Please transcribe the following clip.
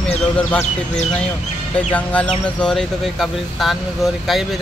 इधर उधर भागती फिर रही हूँ, कहीं जंगलों में सो रही तो कहीं कब्रिस्तान में सो रही, कहीं भी।